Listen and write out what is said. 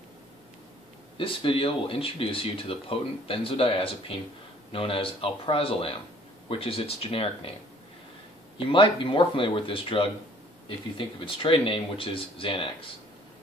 This video will introduce you to the potent benzodiazepine known as alprazolam, which is its generic name. You might be more familiar with this drug if you think of its trade name, which is Xanax.